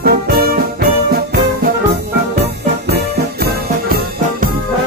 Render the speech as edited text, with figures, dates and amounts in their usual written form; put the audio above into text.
(no speech)